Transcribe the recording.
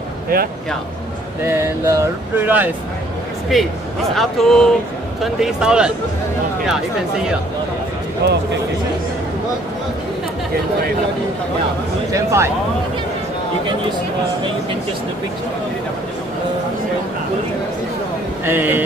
Yeah. Yeah. Then the rewrite speed is up to 20,000. Yeah, you can see here. Oh, okay. Gen 5. Yeah, Gen 5. You can use, you can just the picture.